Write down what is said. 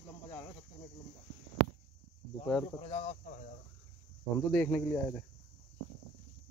लंबा जा रहा है, 70 मीटर लंबा। दोपहर तक। हम तो देखने के लिए आए थे।